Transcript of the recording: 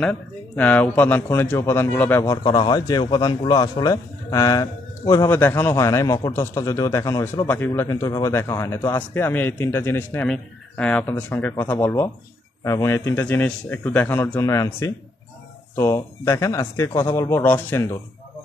উপাদান, খনিজ উপাদানগুলো ব্যবহার করা হয়, যে উপাদানগুলো আসলে ওইভাবে দেখানো হয় নাই। মকরধ্বজটা যদিও দেখানো হয়েছিল, বাকিগুলো কিন্তু ওইভাবে দেখা হয় নাই। তো আজকে আমি এই তিনটা জিনিস নিয়ে আমি আপনাদের সঙ্গে কথা বলবো এবং এই তিনটা জিনিস একটু দেখানোর জন্য আনছি। তো দেখেন, আজকে কথা বলবো রস সিন্দুর।